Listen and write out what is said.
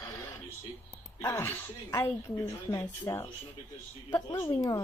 I agree with myself. But moving on.